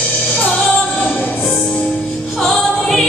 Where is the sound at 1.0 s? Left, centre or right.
Left.